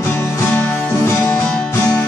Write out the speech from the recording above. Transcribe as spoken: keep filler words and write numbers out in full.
(no speech)